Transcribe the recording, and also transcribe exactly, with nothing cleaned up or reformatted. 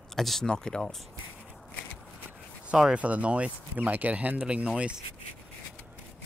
I just knock it off. Sorry for the noise. You might get handling noise.